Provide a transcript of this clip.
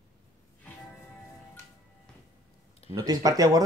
¿No tienes partida guardada?